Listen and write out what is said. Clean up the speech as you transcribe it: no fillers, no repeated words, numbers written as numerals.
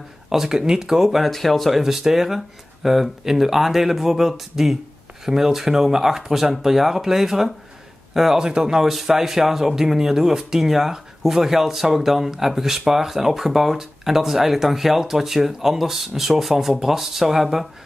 Als ik het niet koop en het geld zou investeren in de aandelen bijvoorbeeld, die gemiddeld genomen 8% per jaar opleveren. Als ik dat nou eens 5 jaar zo op die manier doe, of 10 jaar, hoeveel geld zou ik dan hebben gespaard en opgebouwd? En dat is eigenlijk dan geld wat je anders een soort van verbrast zou hebben.